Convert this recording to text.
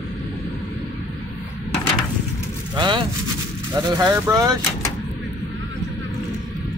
Huh? That new hairbrush?